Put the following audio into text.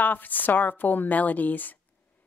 Soft, sorrowful melodies.